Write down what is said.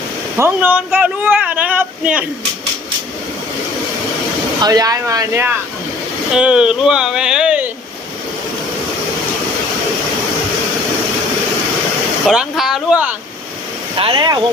ห้องนอนก็รั่วนะครับ เนี่ย เอาย้ายมาเนี่ย เออ รั่วไหมเฮ้ย หลังคารั่ว ตายแล้วผม